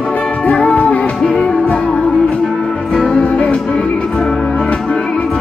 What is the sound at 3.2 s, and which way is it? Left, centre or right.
Music, left.